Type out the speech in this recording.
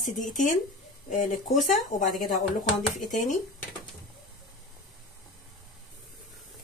دقيقتين للكوسه، وبعد كده هقول لكم هنضيف إيه تاني.